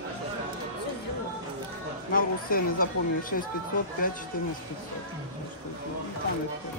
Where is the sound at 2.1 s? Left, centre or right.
Left.